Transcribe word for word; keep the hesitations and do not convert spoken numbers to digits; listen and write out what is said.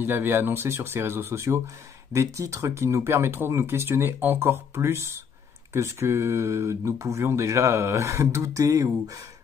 Il avait annoncé sur ses réseaux sociaux, des titres qui nous permettront de nous questionner encore plus que ce que nous pouvions déjà euh, douter ou,